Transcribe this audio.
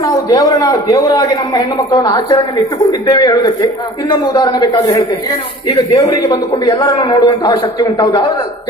ನಾವು ದೇವರಾಗಿ ನಮ್ಮ ಹೆಣ್ಣು ಮಕ್ಕಳನ್ನು ಆಚರಣೆಯಲ್ಲಿ ಇಟ್ಟುಕೊಂಡಿದ್ದೇವೆ ಹೇಳುವುದಕ್ಕೆ ಇನ್ನೊಂದು ಉದಾಹರಣೆ ಬೇಕಾದ್ರೆ ಹೇಳ್ತೇನೆ. ಈಗ ದೇವರಿಗೆ ಬಂದುಕೊಂಡು ಎಲ್ಲರನ್ನು ನೋಡುವಂತಹ ಶಕ್ತಿ ಉಂಟಾವುದಾ?